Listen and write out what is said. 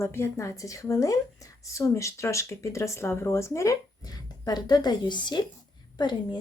15 хвилин, суміш трошки підросла в розмірі. Тепер додаю сіль, перемішую.